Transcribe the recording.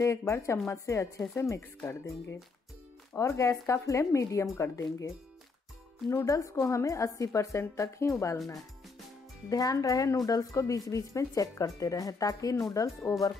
एक बार चम्मच से अच्छे से मिक्स कर देंगे और गैस का फ्लेम मीडियम कर देंगे। नूडल्स को हमें 80% तक ही उबालना है। ध्यान रहे नूडल्स को बीच बीच में चेक करते रहें ताकि नूडल्स ओवर